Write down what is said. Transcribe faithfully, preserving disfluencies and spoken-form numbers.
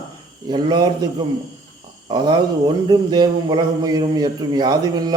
எல்லாத்துக்கும், அதாவது ஒன்றும் தேவும் உலகம் உயிரும் எற்றும் யாதுமில்லா.